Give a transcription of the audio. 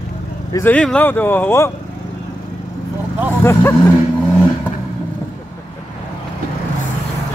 Is it him now, or what?